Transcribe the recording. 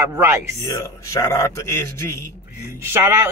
Rice. Yeah. Shout out to SG. Shout out.